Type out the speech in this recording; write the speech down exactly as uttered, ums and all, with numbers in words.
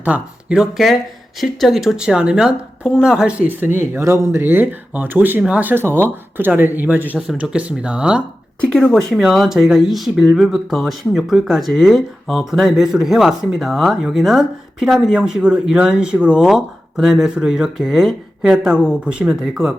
않다. 이렇게 실적이 좋지 않으면 폭락할 수 있으니 여러분들이 어, 조심하셔서 투자를 임해 주셨으면 좋겠습니다. 티큐를 보시면 저희가 이십일 불부터 십육 불까지 어, 분할 매수를 해왔습니다. 여기는 피라미드 형식으로 이런 식으로 분할 매수를 이렇게 해왔다고 보시면 될 것 같고요.